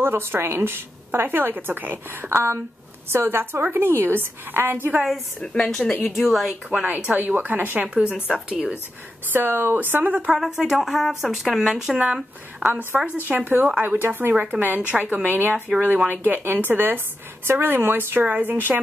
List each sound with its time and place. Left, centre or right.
0.0 s a woman's voice: right
5.4 s a woman's voice: centre
6.0 s speech: centre
6.7 s a woman's voice: right
9.3 s a woman's voice: right
10.3 s speech: centre
12.7 s a woman's voice: right
14.3 s a woman's voice: right